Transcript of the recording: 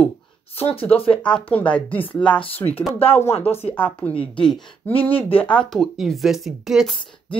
Something don fit happen like this last week. Another one don still happen again, meaning they have to investigate.